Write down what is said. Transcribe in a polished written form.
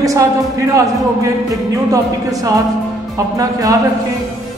के साथ हम फिर हाजिर होंगे एक न्यू टॉपिक के साथ। अपना ख्याल रखें।